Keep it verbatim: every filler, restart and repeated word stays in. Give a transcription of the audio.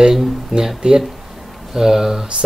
ងអ្នកទៀតអឺ។